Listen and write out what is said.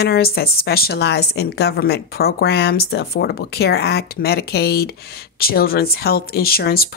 That specialize in government programs, the Affordable Care Act, Medicaid, Children's Health Insurance.